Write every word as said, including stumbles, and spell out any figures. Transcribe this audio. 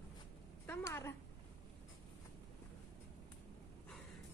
Тамара.